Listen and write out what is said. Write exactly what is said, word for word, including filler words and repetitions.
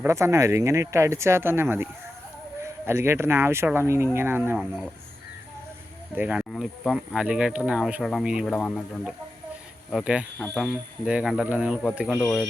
ഇവിടെ തന്നെ വരും. ഇങ്ങനെ ഇട്ട് അടിച്ചാൽ തന്നെ മതി. അലിഗേറ്ററിന് ആവശ്യമുള്ള മീൻ ഇങ്ങനെ തന്നെ വന്നോളും. ഇതേ നമ്മളിപ്പം അലിഗേറ്ററിന് ആവശ്യമുള്ള മീൻ ഇവിടെ വന്നിട്ടുണ്ട്. ഓക്കെ, അപ്പം ഇതേ കണ്ടല്ലോ നിങ്ങൾ കൊത്തിക്കൊണ്ട് പോയത്.